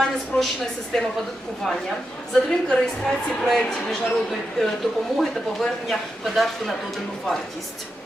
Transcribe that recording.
Спрощеної системи оподаткування, затримка реєстрації проєктів міжнародної допомоги та повернення податку на додану вартість.